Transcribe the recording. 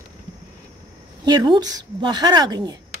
ये रूट्स बाहर आ गई हैं।